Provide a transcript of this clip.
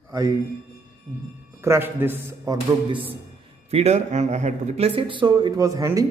I crashed this or broke this feeder and I had to replace it, so it was handy.